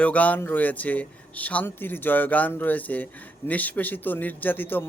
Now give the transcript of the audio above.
জয়গান রয়েছে, শান্তির জয়গান রয়েছে, নিষ্পেষিত নির্যাতিত।